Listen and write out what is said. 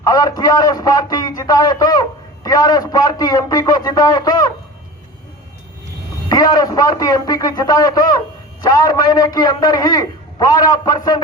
अगर TRS party जिताए तो, TRS party MP को जिताए तो, TRS party MP को जिताए तो 4 महीने के अंदर ही 12%।